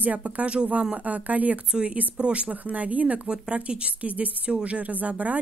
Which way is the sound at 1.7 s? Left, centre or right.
Right.